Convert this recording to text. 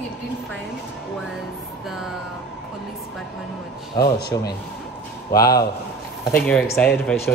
You didn't find was the police Batman watch. Oh, show me. Wow. I think you're excited about showing.